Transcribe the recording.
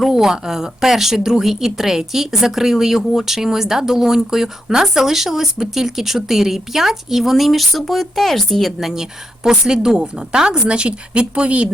Про перший, другий і третій, закрили його чимось, да, долонькою, у нас залишилось би тільки 4 і 5, і вони між собою теж з'єднані послідовно. Так? Значить, відповідно,